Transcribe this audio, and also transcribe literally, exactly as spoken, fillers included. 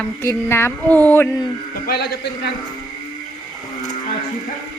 กินน้ำอุ่น ต่อไปเราจะเป็นการ อาชีพครับ